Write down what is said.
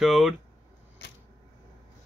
Code.